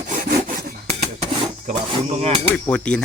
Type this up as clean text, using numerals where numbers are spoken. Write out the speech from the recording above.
กระบะปูนโรงงาน โอ้ย โปรตีน